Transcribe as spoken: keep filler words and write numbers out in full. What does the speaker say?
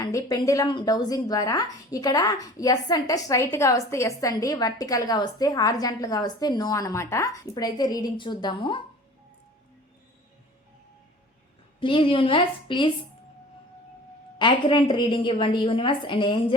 అండి. Pendulum dowsing ద్వారా ఇక్కడ ఎస్ అంటే స్ట్రైట్గా వస్తే ఎస్ అండి, వర్టికల్గా వస్తే, హారిజాంటల్గా వస్తే నో అనమాట. ఇప్పుడైతే రీడింగ్ చూద్దాము. Please universe, please accurate reading ఇవ్వండి universe and Angel.